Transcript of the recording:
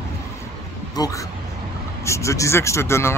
Donc, je te disais que je te donnerai